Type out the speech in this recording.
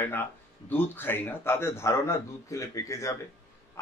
না, দুধ খাই না, তাদের ধারণা দুধ খেলে পেকে যাবে।